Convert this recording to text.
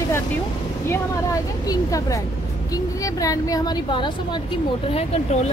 दिखाती हूँ, ये हमारा आएगा किंग का ब्रांड। किंग के ब्रांड में हमारी 1200 वाट की मोटर है, कंट्रोलर।